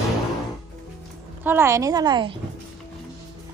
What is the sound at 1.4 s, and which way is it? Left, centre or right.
Speech, centre.